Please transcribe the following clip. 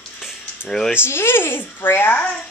Really? Jeez, Brad.